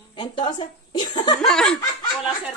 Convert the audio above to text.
Entonces, Por la.